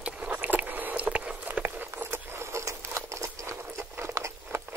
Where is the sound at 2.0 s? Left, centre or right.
Right.